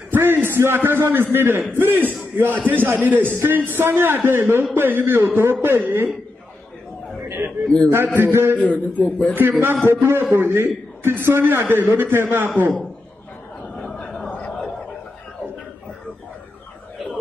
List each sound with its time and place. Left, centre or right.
0.1 s a man's voice: right
7.2 s a sound: right
7.9 s a man's voice: right
8.3 s a man's voice: right
8.5 s a man's voice: left
9.3 s a man's voice: right
9.8 s a man's voice: right
12.4 s a man's voice: right
14.3 s a sound: centre